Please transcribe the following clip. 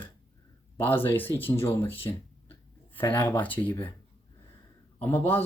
Bazıları ise ikinci olmak için. Fenerbahçe gibi. Ama bazı